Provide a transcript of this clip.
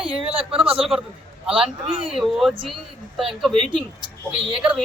ఏమీ లేకపోయినా బద్దలు కొడుతుంది. అలాంటిది ఓజీ ఇంత ఇంకా వెయిటింగ్, ఒక ఏకర్.